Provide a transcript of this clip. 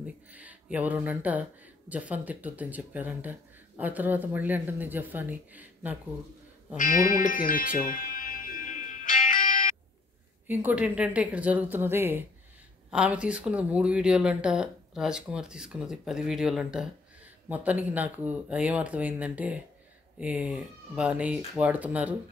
ఎవరునంట జఫాన్ తిట్టొద్దని చెప్పారంట. ఆ తర్వాత మళ్ళీ అంటుంది జఫాని, నాకు 3 ముళ్ళకి ఏమి ఇచ్చావు. ఇంకోటి ఏంటంటే ఇక్కడ జరుగుతున్నది, ఆమె తీసుకున్నది 3 వీడియోలు అంట, రాజ్ కుమార్ తీసుకున్నది 10 వీడియోలు అంట. మొత్తానికి నాకు ఏమర్థమైందంటే బాగానే వాడుతున్నారు.